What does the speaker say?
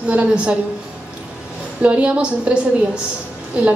No era necesario. Lo haríamos en 13 días, en la